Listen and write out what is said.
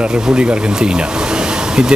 La República Argentina.